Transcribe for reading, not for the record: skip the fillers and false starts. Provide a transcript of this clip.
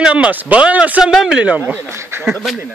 İnanmaz. Bana anlatsan ben bile inanmam. Ben de inanmam. Şu anda ben de inanmam.